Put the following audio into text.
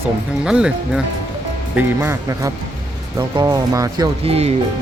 สมทั้งนั้นเลยนะ ดีมากนะครับ แล้วก็มาเที่ยวที่